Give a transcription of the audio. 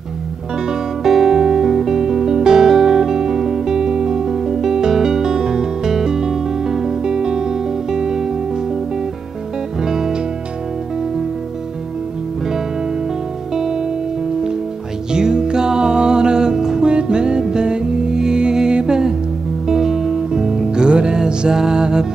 Are you gonna quit me, baby? Good as I've